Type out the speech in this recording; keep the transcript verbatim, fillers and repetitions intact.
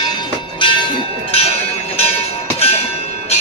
(no speech)